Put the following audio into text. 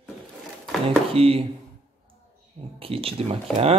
Tem aqui um kit de maquiagem.